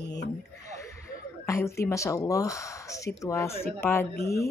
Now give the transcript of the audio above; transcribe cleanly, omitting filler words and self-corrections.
Ahyuti, Masya Allah, situasi pagi.